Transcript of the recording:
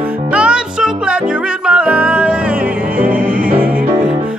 I'm so glad you're in my life.